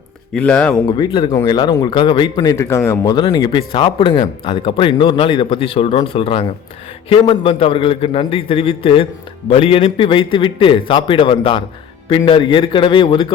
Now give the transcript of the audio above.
இல்லை, உங்கள் வீட்டில் இருக்கவங்க எல்லாரும் உங்களுக்காக வெயிட் பண்ணிட்டு இருக்காங்க, முதல்ல நீங்கள் போய் சாப்பிடுங்க, அதுக்கப்புறம் இன்னொரு நாள் இதை பற்றி சொல்கிறோன்னு சொல்கிறாங்க. ஹேமந்த் பந்த் அவர்களுக்கு நன்றி தெரிவித்து வழி அனுப்பி வைத்துவிட்டு சாப்பிட வந்தார். பின்னர் ஏற்கனவே ஒதுக்க